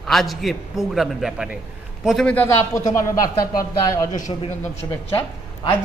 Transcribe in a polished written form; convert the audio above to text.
আজকে প্রোগ্রামের ব্যাপারে। প্রথমে দাদা, প্রথম আলোর বার্তার পর্দায় অজস্র অভিনন্দন, শুভেচ্ছা। আজ।